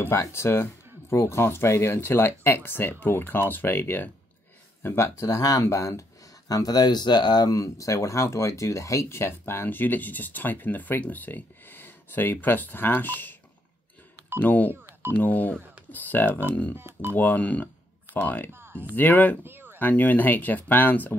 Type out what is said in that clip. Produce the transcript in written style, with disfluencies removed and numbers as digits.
Back to broadcast radio until I exit broadcast radio and back to the ham band. And for those that say, well, how do I do the HF bands? You literally just type in the frequency. So you press the hash 007150 and you're in the HF bands.